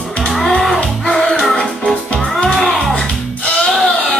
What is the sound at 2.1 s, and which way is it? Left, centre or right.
Music, centre.